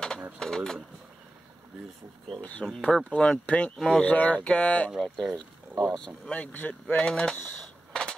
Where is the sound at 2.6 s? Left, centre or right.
Centre.